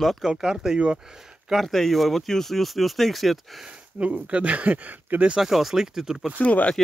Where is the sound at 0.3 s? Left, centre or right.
Centre.